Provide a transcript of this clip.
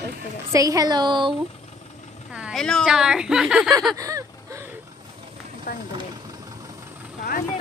Say hello. Hi. Hello. Char.